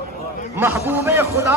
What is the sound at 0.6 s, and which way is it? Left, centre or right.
Speech, centre.